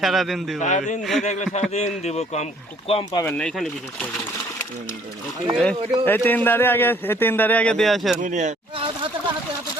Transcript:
সারাদিন দিব। সারাদিন ধরে দেখলে সারাদিন দিব, কম কম পাবেন না এখানে, বিশেষ করে। এই তিন দাঁড়ি আগে, এই তিন দাঁড়ি আগে দিয়ে আসেন।